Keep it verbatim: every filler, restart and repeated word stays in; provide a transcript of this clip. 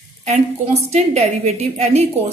And constant derivative, any constant.